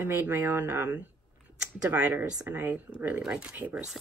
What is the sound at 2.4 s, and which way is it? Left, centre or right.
Speech, right.